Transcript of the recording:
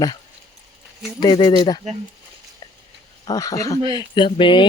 ഇതാ ഇതാ ഇതാ. ആഹാ, ഇതാ.